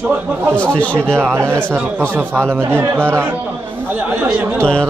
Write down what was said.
استشهد على أثر القصف على مدينة بارع. طيران.